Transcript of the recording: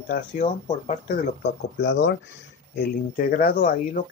Por parte del optoacoplador, el integrado ahí lo